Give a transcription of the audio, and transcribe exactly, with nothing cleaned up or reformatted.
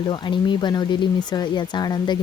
आणि मी बनवलेली मिसळ याचा आनंद.